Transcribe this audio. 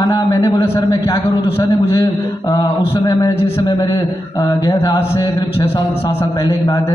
मैंने बोला सर मैं क्या करूं, तो सर ने मुझे उस समय मैं जिस समय मैंने गया था, आज से करीब 6 साल 7 साल पहले की बात है।